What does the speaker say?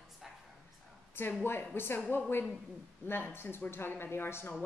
Spectrum. So what would, since we're talking about the Arsenal,